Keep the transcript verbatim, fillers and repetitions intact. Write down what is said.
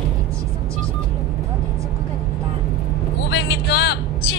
시속 칠십 킬로미터 단속 구간입니다. 오백 미터 앞.